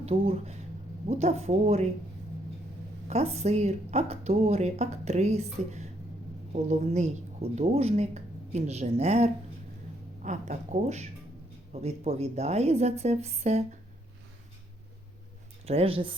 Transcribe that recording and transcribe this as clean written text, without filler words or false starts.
Драматург, бутафори, касир, актори, актриси, головний художник, інженер, а також відповідає за це все режисер.